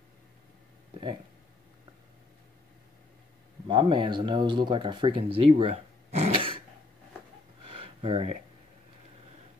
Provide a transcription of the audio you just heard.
Dang. My man's nose look like a freaking zebra. Alright.